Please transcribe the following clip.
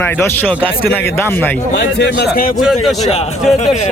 নাই দর্শক, আজকে নাকি দাম নাই।